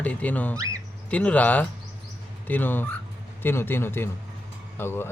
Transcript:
తిను తినురా, తిను తిను తిను తిను. అగో.